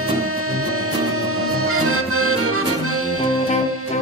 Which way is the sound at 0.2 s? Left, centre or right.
Right.